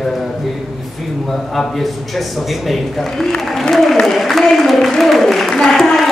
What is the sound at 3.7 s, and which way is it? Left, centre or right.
A man's voice, centre.